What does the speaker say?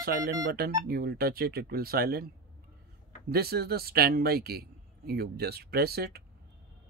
Silent button, you will touch it, it will silent. This is the standby key. You just press it.